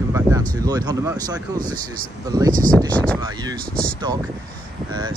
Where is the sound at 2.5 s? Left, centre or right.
Right.